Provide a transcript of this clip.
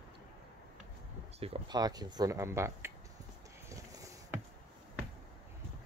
So you've got parking front and back.